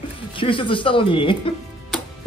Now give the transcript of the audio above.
救出したのに。